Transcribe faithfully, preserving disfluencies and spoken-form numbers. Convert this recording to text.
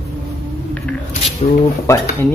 So part ini.